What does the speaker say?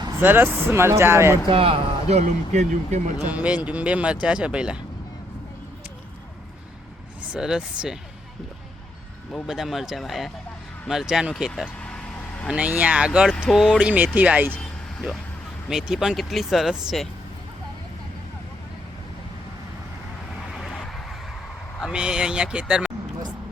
સરસ મરચા આવ્યા. મરચા જો, લુમકે ઝુમકે મરચા. લુંબે ને જુંબે મરચા છે પેલા, સરસ છે. જો, બહુ બધા મરચા વાયા, મરચાનું ખેતર. અને અહીંયા આગળ થોડી મેથી વાવી છે. જો, મેથી પણ કેટલી સરસ છે. અમે અહીંયા ખેતરમાં.